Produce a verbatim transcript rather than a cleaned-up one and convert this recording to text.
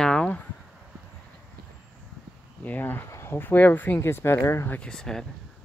Now, yeah, hopefully everything gets better, like I said.